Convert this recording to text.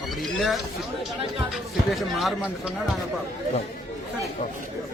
அப்படி இல்லை, சுச்சுவேஷன் மாறுமான்னு சொன்னால் நாங்கள் பார்ப்போம். சரி.